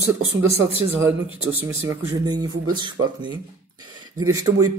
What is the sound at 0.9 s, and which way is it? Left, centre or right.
Speech, centre.